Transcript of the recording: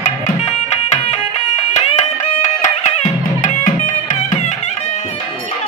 (no speech)